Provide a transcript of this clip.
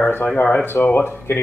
It's like, all right, so what can you